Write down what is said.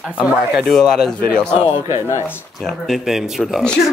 I'm Mark. I do a lot of his video stuff. Oh, okay, nice. Yeah. Nicknames for dogs.